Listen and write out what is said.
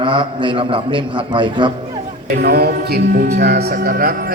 ในลำดับเล่มถัดไปครับ น้อมจิตบูชาสักการะ